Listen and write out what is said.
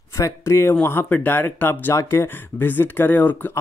Factory है, वहाँ पे डायरेक्ट आप जाके विजिट करें और।